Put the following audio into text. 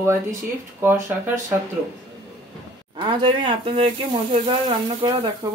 Shift ক শাখার ছাত্র। আজ আমি আপনাদেরকে মসুর ডাল রান্না করা দেখাবো।